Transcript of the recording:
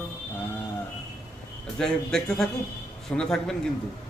হ্যাঁ, যাই হোক, দেখতে থাকুন, সঙ্গে থাকবেন কিন্তু।